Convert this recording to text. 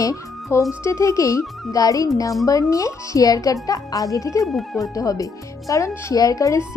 Homestay থেকেই গাড়ির number নিয়ে শেয়ার কারটা আগে থেকে বুক করতে হবে, কারণ শেয়ার কারের।